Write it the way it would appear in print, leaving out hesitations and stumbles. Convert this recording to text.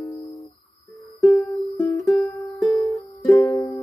(no speech)